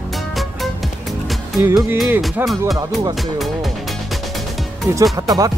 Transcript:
여기 우산을 누가 놔두고 갔어요. 저 갖다 맡.